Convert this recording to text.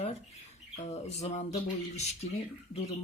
O zaman da bu ilişkinin durumu.